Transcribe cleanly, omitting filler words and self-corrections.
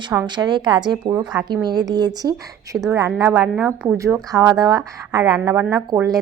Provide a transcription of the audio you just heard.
সংসারের কাজে পুরো ফাঁকি মেরে দিয়েছি, শুধু রান্না বান্না, পুজো, খাওয়া দাওয়া। আর রান্না বান্না করলে।